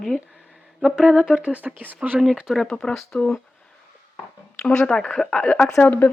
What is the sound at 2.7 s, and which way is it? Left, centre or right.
Speech, centre.